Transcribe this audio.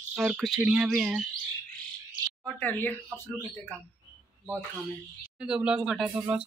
और कुछ चिड़िया भी हैं। और टहल लिया, अब शुरू करते हैं काम, बहुत काम है। दो ब्लाउज घटा, दो ब्लाउज।